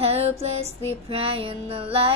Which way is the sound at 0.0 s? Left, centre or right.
Right.